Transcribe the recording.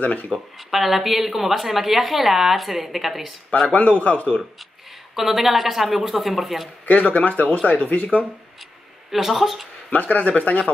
De México. Para la piel como base de maquillaje, la HD de Catrice. ¿Para cuándo un house tour? Cuando tenga la casa a mi gusto 100%. ¿Qué es lo que más te gusta de tu físico? ¿Los ojos? ¿Máscaras de pestaña favorita?